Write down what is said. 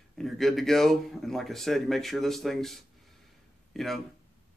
And you're good to go. And like I said, you make sure this thing's, you know,